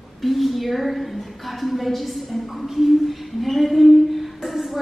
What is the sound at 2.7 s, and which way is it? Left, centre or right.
Music, centre.